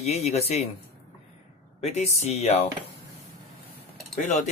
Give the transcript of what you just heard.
熱一熱佢先，俾啲豉油，俾落啲。